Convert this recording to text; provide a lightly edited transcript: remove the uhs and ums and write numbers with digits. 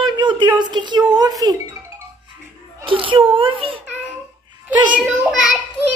Ai, meu Deus, o que que houve? O que que houve? Quero aqui.